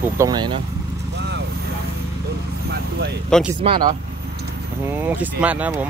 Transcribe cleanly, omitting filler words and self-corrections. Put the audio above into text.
ปลูกตรงไหนนะ ว้าว ต้นคริสต์มาสด้วย ต้นคริสต์มาสเหรอ โอ้โหคริสต์มาสนะผม